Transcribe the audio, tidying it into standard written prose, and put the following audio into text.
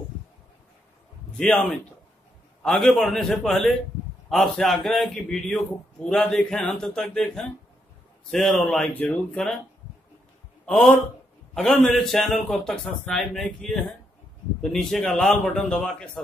जी हाँ मित्रों, आगे बढ़ने से पहले आपसे आग्रह है कि वीडियो को पूरा देखें, अंत तक देखें, शेयर और लाइक जरूर करें। और अगर मेरे चैनल को अब तक सब्सक्राइब नहीं किए हैं तो नीचे का लाल बटन दबा के।